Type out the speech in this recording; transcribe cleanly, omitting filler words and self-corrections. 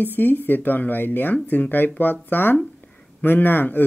သီး ၸႄႈတွၼ်ႈလွႆလႅမ် ၸိုင်ႈတႆးပွတ်းၸၢၼ်း မိူၼ်ၼင်ႇ